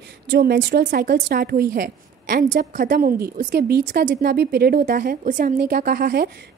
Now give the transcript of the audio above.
जो menstrual cycle start हुई है एंड जब ख़त्म होंगी उसके बीच का जितना भी पीरियड होता है उसे हमने क्या कहा है?